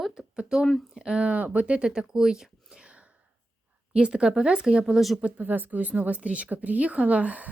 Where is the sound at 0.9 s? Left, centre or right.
Centre.